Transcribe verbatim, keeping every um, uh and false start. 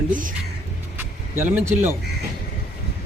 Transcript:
యలమంచిలిలో.